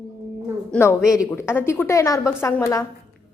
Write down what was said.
9. 9. Very good. आता ती कुठे येणार बघ, सांग मला.